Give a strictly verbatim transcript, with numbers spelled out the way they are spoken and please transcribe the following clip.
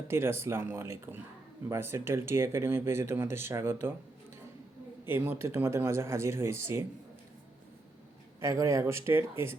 আসসালামু আলাইকুম। ভার্সেটাইল টি একাডেমি পেজে তোমাদের স্বাগত। এই মুহূর্তে তোমাদের মাঝে হাজির হয়েছি এগারোই আগস্টের।